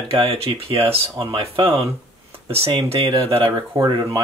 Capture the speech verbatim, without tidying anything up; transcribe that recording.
Gaia G P S on my phone, the same data that I recorded on my